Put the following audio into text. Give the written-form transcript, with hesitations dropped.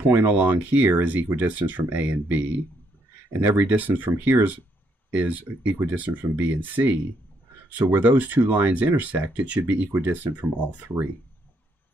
Point along here is equidistant from A and B, and every distance from here is equidistant from B and C. So where those two lines intersect, it should be equidistant from all three.